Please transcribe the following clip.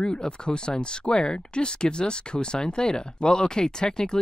Root of cosine squared just gives us cosine theta. Well, okay, technically